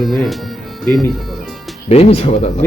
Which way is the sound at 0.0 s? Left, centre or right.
Centre.